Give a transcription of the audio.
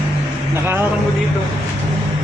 Nakaharang mo dito.